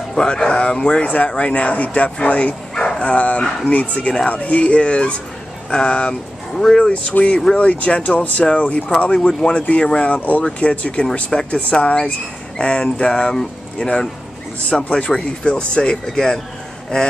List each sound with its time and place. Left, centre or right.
0.1 s speech: centre
1.0 s speech: left
2.7 s bow-wow: centre
3.0 s speech: left; by 16.3 s centre